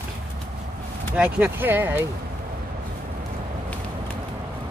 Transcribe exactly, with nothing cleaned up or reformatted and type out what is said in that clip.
야, 그냥 해. 아이고.